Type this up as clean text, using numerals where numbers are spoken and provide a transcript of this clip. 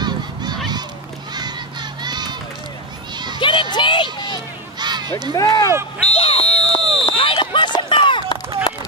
Get him, T! Take him down! Yeah! Try to push him back!